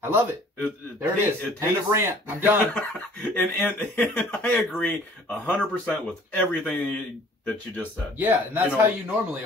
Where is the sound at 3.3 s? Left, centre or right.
Left.